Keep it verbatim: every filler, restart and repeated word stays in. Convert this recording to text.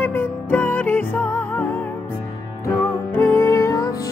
In Daddy's arms. Don't be